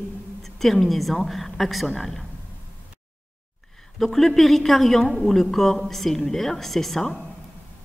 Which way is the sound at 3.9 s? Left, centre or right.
Centre.